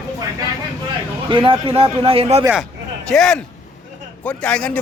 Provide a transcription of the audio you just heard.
พี่นะ พี่นะ พี่นะ เห็นบ่เบีย เชน คนจ่ายเงินอยู่